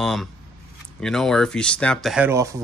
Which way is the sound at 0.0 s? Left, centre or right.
Centre.